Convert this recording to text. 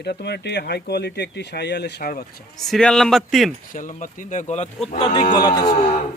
এটা তোমার একটি হাই কোয়ালিটি একটি শাহিওয়ালের ষাঁড় বাচ্চা। Serial number 3। Serial number 3। দেখো গলা অত্যাধিক গলাতে ঝুল।